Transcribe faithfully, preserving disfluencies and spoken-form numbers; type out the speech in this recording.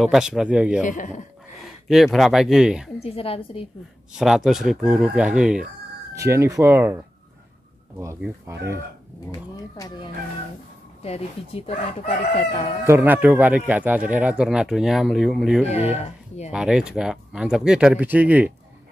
Lopez berarti ya iki ya. Iki berapa iki? Ini seratus ribu. seratus ribu rupiah iki. Jennifer. Wah, iki vari. Wah. Ini varian dari biji tornado variegata. Tornado variegata, jadi era tornadonya meliuk-meliuk iki. Iya, iya. Pare juga mantap iki dari biji iki.